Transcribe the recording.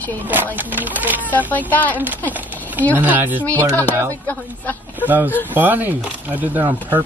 That like you put stuff like that, and you And then I just blurted it out. Go inside. That was funny. I did that on purpose.